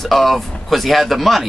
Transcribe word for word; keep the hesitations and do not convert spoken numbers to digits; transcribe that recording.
Of, because he had the money.